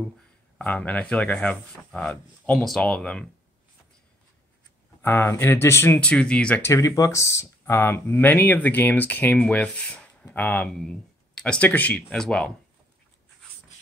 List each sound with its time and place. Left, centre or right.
0.6 s speech: centre
5.0 s speech: left
5.9 s speech: centre
6.6 s speech: left; by 10.7 s centre
10.7 s speech: centre